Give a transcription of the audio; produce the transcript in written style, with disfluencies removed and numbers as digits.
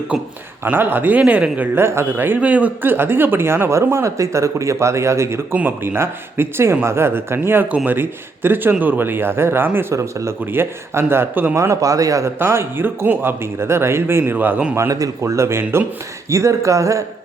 இருக்கும். ஆனால் அதே நேரங்களில் அது ரயில்வேவுக்கு அதிகப்படியான வருமானத்தை தரக்கூடிய பாதையாக இருக்கும் அப்படின்னா நிச்சயமாக அது கன்னியாகுமரி திருச்செந்தூர் வழியாக ராமேஸ்வரம் செல்லக்கூடிய அந்த அற்புதமான பாதையாகத்தான் இருக்கும் அப்படிங்கிறத ரயில்வே நிர்வாகம் மனதில் கொள்ள வேண்டும். இதற்காக.